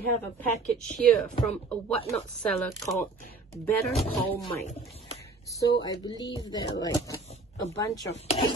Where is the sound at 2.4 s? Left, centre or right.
Centre.